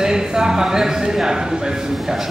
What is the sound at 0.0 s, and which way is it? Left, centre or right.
A man's voice, centre.